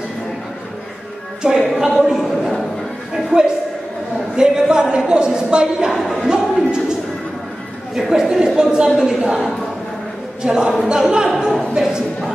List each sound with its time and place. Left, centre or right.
1.4 s a woman's voice: centre
4.4 s a woman's voice: centre
5.9 s speech: centre
6.2 s speech: centre
8.1 s a woman's voice: centre